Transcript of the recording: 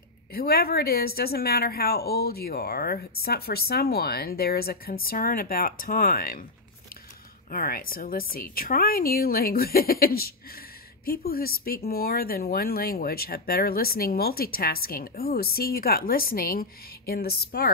Whoever it is, doesn't matter how old you are, for someone, there is a concern about time. All right, so let's see. Try new language. People who speak more than one language have better listening multitasking. Oh, see, you got listening in the Spark.